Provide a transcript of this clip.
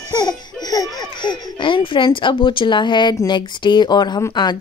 and friends, अब हो चला है नेक्स्ट डे और हम आज